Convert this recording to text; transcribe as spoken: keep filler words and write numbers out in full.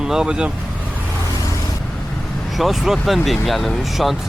Ne yapacağım? Şu an Surat Thani'deyim yani şu an.